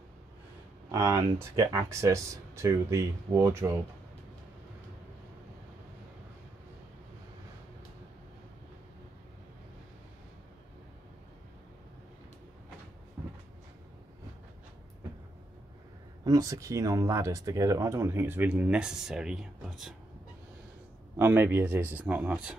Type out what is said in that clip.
and get access to the wardrobe. I'm not so keen on ladders to get up. I don't think it's really necessary, but oh, maybe it is. It's not that.